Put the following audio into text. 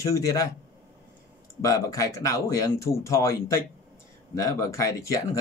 ឈឺទៀតដែរ។ បាទ បើខែក្តៅរៀងធូរថយបន្តិចណា បើខែត្រជាក់ហ្នឹង។